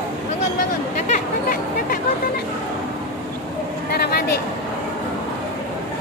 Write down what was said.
Bangun, bangun. Kakak, kakak, kakak foto nak. Taram adik.